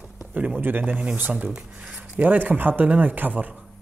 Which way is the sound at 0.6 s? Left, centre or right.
Right.